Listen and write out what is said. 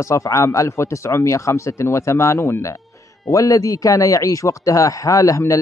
منتصف عام 1985، والذي كان يعيش وقتها حالة من.